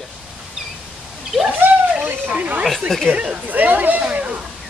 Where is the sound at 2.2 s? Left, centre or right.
Right.